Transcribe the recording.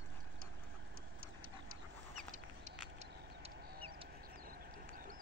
(no speech)